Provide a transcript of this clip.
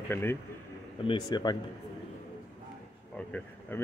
Let me see if I can. Okay. Let me.